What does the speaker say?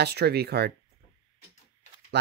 Last trivia card.